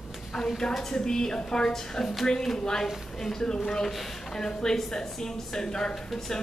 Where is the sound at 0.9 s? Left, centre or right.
Centre.